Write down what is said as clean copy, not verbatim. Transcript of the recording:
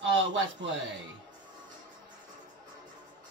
Let's Play.